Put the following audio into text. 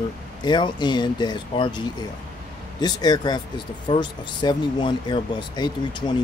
LN-RGL. This aircraft is the first of 71 Airbus A320